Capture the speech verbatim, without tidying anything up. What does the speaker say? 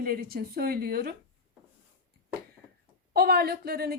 için söylüyorum. Overlocklarını.